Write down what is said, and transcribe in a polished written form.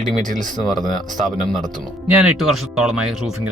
Building materials എന്ന് പറഞ്ഞ സ്ഥാപനം നടത്തുന്നു. ഞാൻ 8 വർഷത്തോളമായി റൂഫിംഗ്.